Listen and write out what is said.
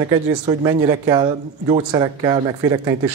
Egyrészt, hogy mennyire kell gyógyszerekkel, meg féregtelenítéssel.